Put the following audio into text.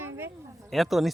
এত।